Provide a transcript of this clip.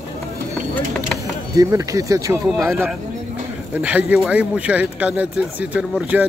ديما كي تشوفوا معنا نحيوا اي مشاهد قناة زيتون مرجان.